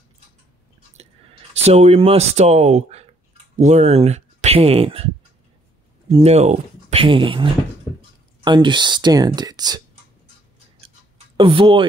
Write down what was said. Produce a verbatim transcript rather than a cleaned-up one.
So we must all learn pain, know pain, understand it, avoid.